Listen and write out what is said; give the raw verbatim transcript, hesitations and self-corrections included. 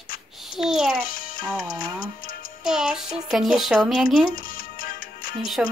Here. Oh. There, she's cute. Can you show me again? Can you show me?